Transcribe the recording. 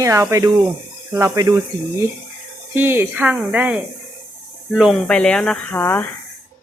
เราไปดูสี ที่ช่างได้ ลงไปแล้วนะคะ